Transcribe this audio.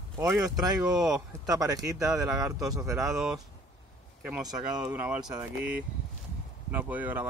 Hoy os traigo esta parejita de lagartos ocelados que hemos sacado de una balsa de aquí. No he podido grabar.